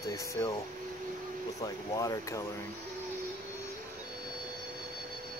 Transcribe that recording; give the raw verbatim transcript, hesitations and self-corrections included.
They fill with like watercoloring.